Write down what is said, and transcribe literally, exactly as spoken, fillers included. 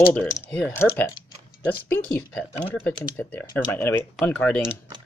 Holder. Here, her pet. That's Pinky's pet. I wonder if it can fit there. Never mind. Anyway, uncarding.